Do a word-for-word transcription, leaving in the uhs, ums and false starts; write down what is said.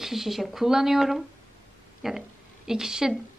İki şişe kullanıyorum. Yani iki şişe.